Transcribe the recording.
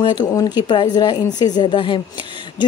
है तो उनकी प्राइस ज़रा इनसे ज़्यादा है। जो।